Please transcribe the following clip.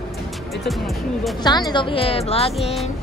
They took my shoes off. Sean is over here vlogging.